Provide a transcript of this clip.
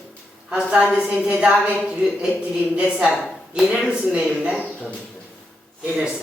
Hastanede seni tedavi ettireyim desem gelir misin benimle? Tabii ki. Gelirsin.